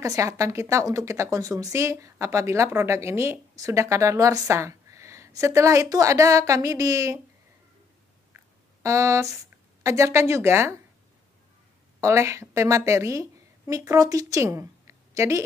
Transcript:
Kesehatan kita untuk kita konsumsi apabila produk ini sudah kadaluarsa. Setelah itu ada kami diajarkan juga oleh pemateri micro teaching. Jadi